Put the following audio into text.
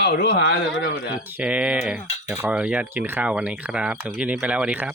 เอาดูหาเลยไม่ได้ โอเค เดี๋ยวขออนุญาตกินข้าวกันนะครับถึงที่นี้ไปแล้วสวัสดีครับ